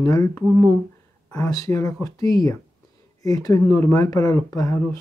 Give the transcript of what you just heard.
El pulmón hacia la costilla. Esto es normal para los pájaros.